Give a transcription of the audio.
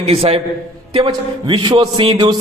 સાહેબ તેમજ વિશ્વ સિંહ દિવસ.